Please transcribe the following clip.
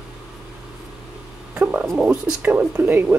Come on, Moses, come and play with